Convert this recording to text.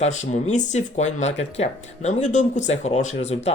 Першому місці в CoinMarketCap. На мою думку, це хороший результат.